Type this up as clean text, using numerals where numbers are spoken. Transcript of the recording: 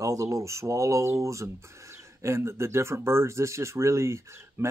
All the little swallows and the different birds. This just really